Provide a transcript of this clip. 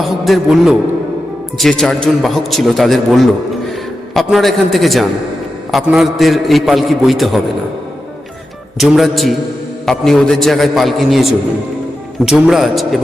বাহকদের বলল, যে চারজন বাহক ছিল তাদের বলল, আপনারা এখান থেকে যান, আপনাদের এই পালকি বইতে হবে না। যমরাজজি, আপনি ওদের জায়গায় পালকি নিয়ে চলুন। যমরাজ এবং